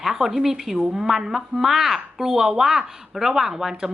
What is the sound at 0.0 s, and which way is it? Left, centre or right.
A woman's voice, centre.